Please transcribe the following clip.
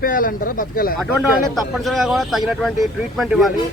అటువంటి వాళ్ళని తప్పనిసరిగా కూడా తగినటువంటి ట్రీట్మెంట్ ఇవ్వాలి.